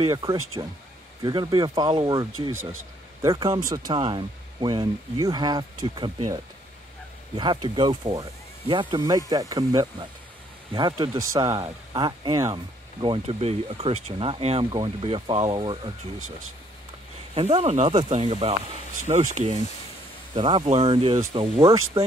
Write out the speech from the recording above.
Be a Christian, if you're going to be a follower of Jesus, there comes a time when you have to commit. You have to go for it. You have to make that commitment. You have to decide, I am going to be a Christian. I am going to be a follower of Jesus. And then another thing about snow skiing that I've learned is the worst thing